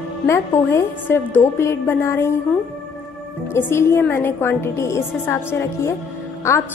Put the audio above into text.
मैं पोहे सिर्फ 2 प्लेट बना रही हूँ, इसीलिए मैंने क्वांटिटी इस हिसाब से रखी है। आप